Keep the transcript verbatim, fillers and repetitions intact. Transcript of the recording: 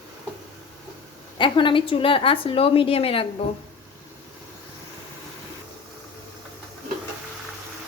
এখন আমি চুলার আঁচ লো মিডিয়ামে রাখবো।